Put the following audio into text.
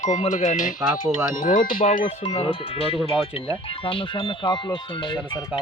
కొమ్మలు కానీ కాపు కానీ గ్రోత్ బాగా వస్తుంది. గ్రోత్ కూడా బాగా వచ్చిందా? సన్న సన్న కాపులు వస్తున్నాయి. సన్న సన్న.